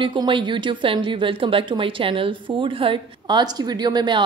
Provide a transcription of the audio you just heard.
My YouTube family, welcome back to my channel Food Hut. आज की video में मैं।